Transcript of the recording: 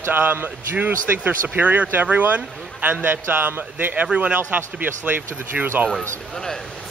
Jews think they're superior to everyone, and that everyone else has to be a slave to the Jews always. It's not.